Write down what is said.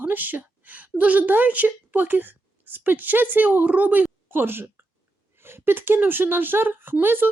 Вогнища, дожидаючи, поки спечеться його грубий коржик. Підкинувши на жар хмизу.